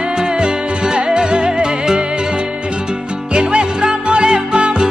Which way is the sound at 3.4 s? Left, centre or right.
Right.